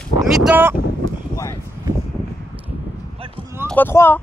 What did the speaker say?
Mi-temps. 3-3.